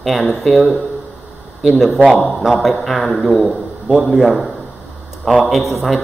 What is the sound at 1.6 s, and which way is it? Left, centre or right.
Speech, centre.